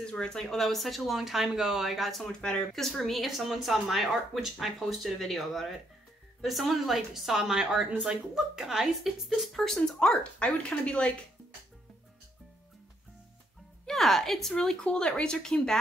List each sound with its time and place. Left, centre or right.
0.0 s speech: centre
9.8 s speech: centre
13.8 s speech: centre